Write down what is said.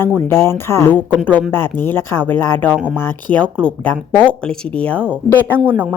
องุ่นแดงค่ะ ลูกกลมๆแบบนี้ละค่ะ เวลาดองออกมาเคี้ยวกรุบดังโป๊ะเลยทีเดียว เด็ดองุ่นออกมา